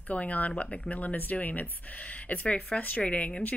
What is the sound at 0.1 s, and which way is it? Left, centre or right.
A woman's voice, left.